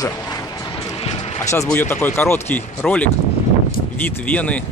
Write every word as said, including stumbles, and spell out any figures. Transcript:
А сейчас будет такой короткий ролик, вид Вены.